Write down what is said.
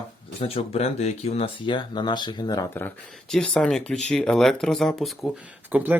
Значок бренду, який у нас є на наших генераторах. Ті ж самі ключі електрозапуску. В комплекті.